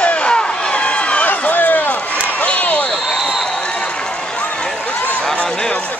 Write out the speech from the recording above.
Not on him.